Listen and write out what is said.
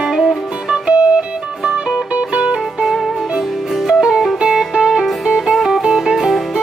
(no speech)